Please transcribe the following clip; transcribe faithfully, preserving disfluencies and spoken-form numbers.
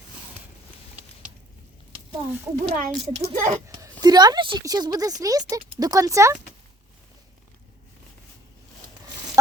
Так, убираємося тут. Ти реально зараз будеш лізти до кінця?